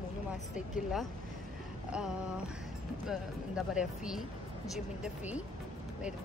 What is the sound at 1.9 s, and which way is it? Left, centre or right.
Speech, centre.